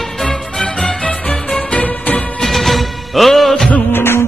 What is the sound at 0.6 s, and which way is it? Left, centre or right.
Music, left.